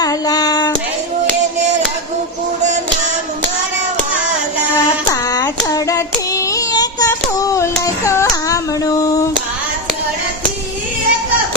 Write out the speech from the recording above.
વાલા. કર્યું એને રઘુકુળ નામ મારા વાલા. પાછળથી એક ફૂલ સોહામણું. પાછળથી એક.